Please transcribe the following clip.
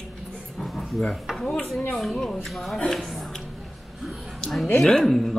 왜? 먹을 수 있냐고 물어보지 마. 아니, 내일. 내일 먹는다.